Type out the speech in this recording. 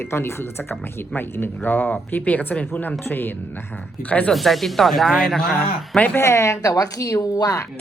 ตอนนี้คือจะกลับมาฮิตใหม่อีกหนึ่งรอบ พี่เปียก็จะเป็นผู้นำเทรนด์นะคะ ใครสนใจติดต่อได้นะคะ ไม่แพงแต่ว่าคิวอ่ะ